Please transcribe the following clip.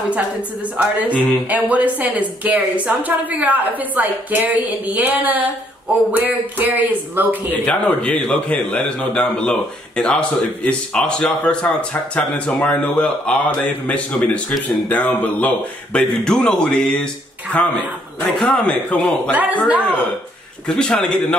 We tapped into this artist, and what it's saying is Gary. So I'm trying to figure out if it's like Gary, Indiana, or where Gary is located. If y'all know where Gary is located, let us know down below. And also, if it's also y'all first time tapping into Amari Noel, all the information is gonna be in the description down below. But if you do know who it is, comment. Like, comment, come on. Like, let us know. Because we trying to get to know.